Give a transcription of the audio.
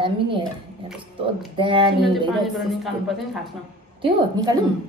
दामी नि, यहाँ कस्तो दामी। पानीबाट निकाल्नु पर्छ नि खासमा। त्यो निकाल्नु।